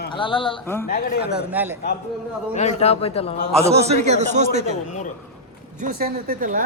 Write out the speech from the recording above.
ಅಲ್ಲ ಅಲ್ಲ ಅಲ್ಲ, ಅದ್ರ ಮೇಲೆ. ಟಾಪ್ ಐತಲ್ಲ. ಅದು. ಸೋಸಡಿಕೆ, ಅದು ಸೋಸ್ತೈತೆ. ಜ್ಯೂಸ್ ಏನ್ ಇರ್ತೈತಲ್ಲ.